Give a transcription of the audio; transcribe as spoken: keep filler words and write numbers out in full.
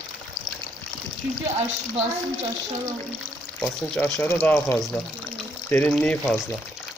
Çünkü aş basınç aşağıda. Basınç aşağıda daha fazla. Derinliği fazla.